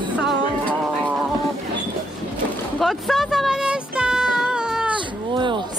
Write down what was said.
そう、ごちそうさまでした。そうよ。